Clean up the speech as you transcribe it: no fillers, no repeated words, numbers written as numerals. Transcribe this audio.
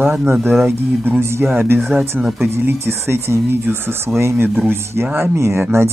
Ладно, дорогие друзья, обязательно поделитесь с этим видео со своими друзьями.